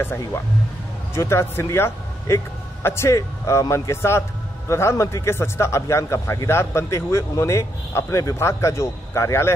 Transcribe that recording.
ऐसा ही हुआ। ज्योतिरादित्य सिंधिया एक अच्छे मन के साथ प्रधानमंत्री के स्वच्छता अभियान का भागीदार बनते हुए उन्होंने अपने विभाग का जो कार्यालय।